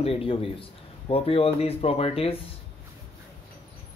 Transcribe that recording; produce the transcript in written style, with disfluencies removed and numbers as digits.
Radio waves. Copy all these properties.